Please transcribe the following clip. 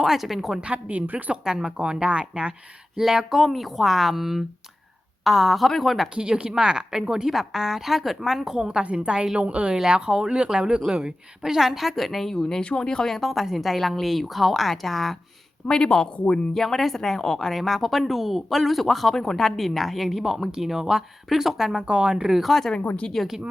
อาจจะเป็นคนธาตุดินพฤษภกันย์มังกรได้นะ แล้วก็มีความ เขาเป็นคนแบบคิดเยอะคิดมากอะเป็นคนที่แบบถ้าเกิดมั่นคงตัดสินใจลงเอยแล้วเขาเลือกแล้วเลือกเลย เพราะฉะนั้นถ้าเกิดอยู่ในช่วงที่เขายังต้องตัดสินใจลังเลอยู่เขาอาจจะไม่ได้บอกคุณยังไม่ได้แสดงออกอะไรมากเพราะเปิ้ลรู้สึกว่าเขาเป็นคนธาตุดินนะอย่างที่บอกเมื่อกี้เนอะว่าพฤษภกันย์มังกรหรือเขาอาจจะเป็นคนคิดเยอะคิด